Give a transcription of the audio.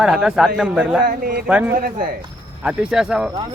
राहता 7 नंबरला, पण अतिशय असा.